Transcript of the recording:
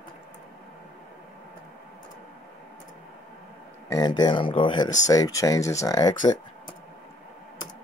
And then I'm going to go ahead and save changes and exit.